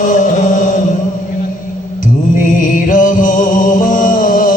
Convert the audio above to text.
তুমি রহমান।